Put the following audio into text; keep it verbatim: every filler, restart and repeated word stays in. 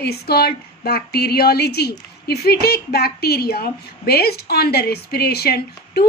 Is called bacteriology. If we take bacteria based on the respiration, two